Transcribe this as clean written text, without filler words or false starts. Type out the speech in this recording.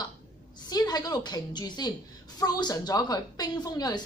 先喺嗰度停住先，frozen 咗佢，冰封咗佢。